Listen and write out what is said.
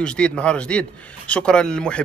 جديد، نهار جديد. شكرا للمحبين.